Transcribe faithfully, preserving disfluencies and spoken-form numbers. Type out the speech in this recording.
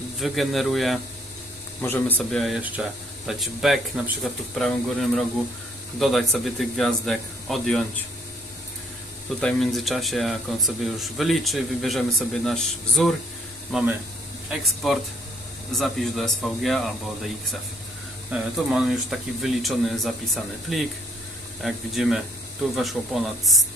Wygeneruje. Możemy sobie jeszcze dać back, na przykład tu w prawym górnym rogu, dodać sobie tych gwiazdek, odjąć. Tutaj w międzyczasie, jak on sobie już wyliczy, wybierzemy sobie nasz wzór. Mamy eksport, zapisz do S V G albo D X F. E, Tu mamy już taki wyliczony, zapisany plik. Jak widzimy, tu weszło ponad.